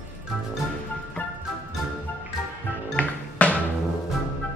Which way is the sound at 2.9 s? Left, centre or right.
Left.